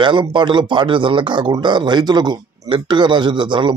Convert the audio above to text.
వేలం పాటలు పాడిన ధరలు కాకుండా రైతులకు నెట్టుగా రాసిన ధరలు.